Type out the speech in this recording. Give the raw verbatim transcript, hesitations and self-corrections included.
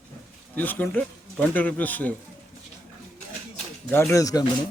తీసుకుంటే twenty rupees save. Godrej company.